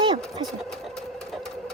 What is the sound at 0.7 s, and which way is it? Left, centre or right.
Sewing machine, centre.